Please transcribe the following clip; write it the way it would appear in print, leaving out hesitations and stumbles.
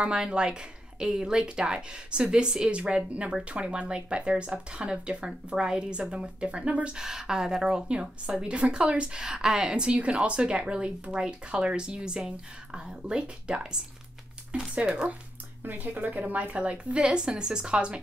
Carmine like a lake dye. So this is red number 21 lake, but there's a ton of different varieties of them with different numbers that are all, you know, slightly different colors. And so you can also get really bright colors using lake dyes. So when we take a look at a mica like this, and this is Cosmic